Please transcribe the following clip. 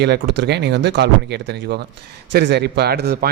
கீழே கொடுத்துருக்கேன். நீங்கள் வந்து கால் பண்ணி கேட்டு தெரிஞ்சுக்கோங்க. சரி சார், இப்போ அடுத்தது.